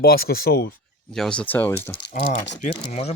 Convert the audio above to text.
Баско соус. Я за це ось до. А, спирт, може.